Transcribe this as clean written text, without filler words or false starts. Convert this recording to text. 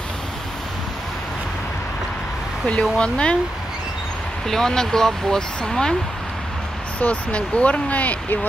Клены, клены глобосумы, сосны горные и вот.